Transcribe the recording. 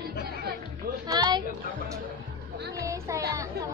Hai. Ini saya sama.